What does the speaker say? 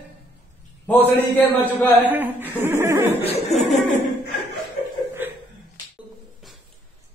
भोसड़ी के मर चुका है।